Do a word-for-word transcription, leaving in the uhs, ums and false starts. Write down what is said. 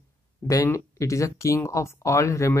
Then it is a king of all remedies.